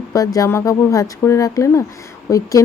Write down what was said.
বা জামা কাপড় ভাঁজ করে রাখলে না ওই।